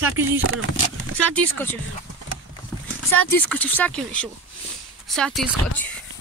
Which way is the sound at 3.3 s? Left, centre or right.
Centre.